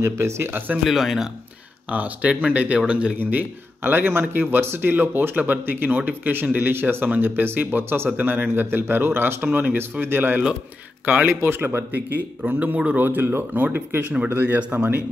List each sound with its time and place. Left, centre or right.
0.0 s speech: right
0.5 s speech: right
0.8 s a man's voice: centre
1.9 s speech: right
3.2 s speech: right
5.3 s speech: right
5.7 s speech: right
5.9 s speech: right
6.7 s speech: right
8.6 s speech: right
12.4 s speech: right
13.0 s speech: right
14.6 s speech: right